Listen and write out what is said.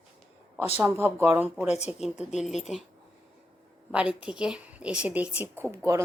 অসম্ভব গরম পড়েছে কিন্তু দিল্লিতে। বাড়ির থেকে এসে দেখছি খুব গরম।